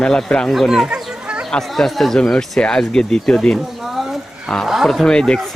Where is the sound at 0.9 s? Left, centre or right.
Centre.